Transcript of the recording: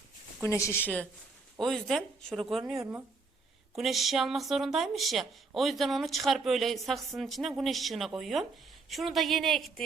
Güneş ışığı. O yüzden şöyle görünüyor mu? Güneş ışığı almak zorundaymış ya. O yüzden onu çıkarıp böyle saksının içinden güneş ışığına koyuyorum. Şunu da yeni ektim.